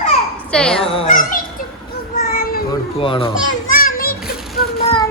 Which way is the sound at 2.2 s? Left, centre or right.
Left.